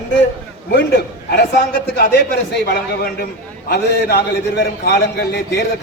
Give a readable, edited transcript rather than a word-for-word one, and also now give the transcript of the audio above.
மீண்டும் அரசாங்கத்துக்கு அதே பரிசை வழங்க வேண்டும். அது நாங்கள் எதிர்வரும் காலங்களிலே தேர்தல்.